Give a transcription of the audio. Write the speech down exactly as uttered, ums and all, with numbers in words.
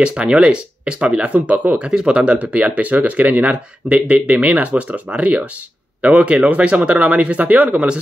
Españoles, espabilad un poco. ¿Qué hacéis votando al P P y al P S O E que os quieren llenar de, de, de menas vuestros barrios? Luego que luego os vais a montar una manifestación como los